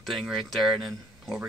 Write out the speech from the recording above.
thing right there, and then over